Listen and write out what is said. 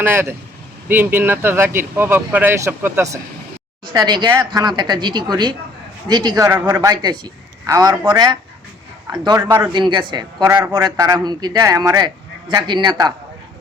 বানায় দেয়। বিএনপির নেতা জাকির প্রভাব করে এসব করতেছে। 20 তারিখে থানাতে একটা জিটি করি, জিটি করার পরে বাইতেছি, আওয়ার পরে 10-12 দিন গেছে, করার পরে তারা হুমকি দেয় আমারে জাকির নেতা।